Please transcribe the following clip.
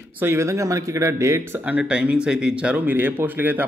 So ఈ విధంగా మనకి ఇక్కడ dates and timings అయితే ఇచ్చారు. మీరు ఏ పోస్టులకి అయితే